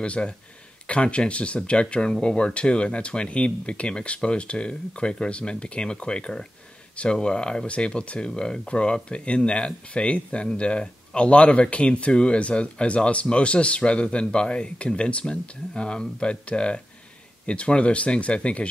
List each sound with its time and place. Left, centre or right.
0.0 s speech: left